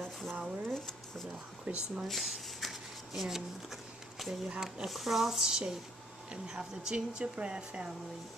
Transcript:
Flower for the Christmas, and then you have a cross shape and have the gingerbread family.